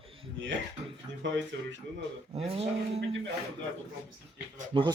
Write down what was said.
Ні, піднімається вручну надо. Ні, ще не підніми, а ну давай попробуй, скільки їх. Ну.